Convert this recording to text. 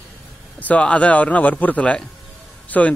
So அதை அவர் என்ன வற்புறுத்தலை. So.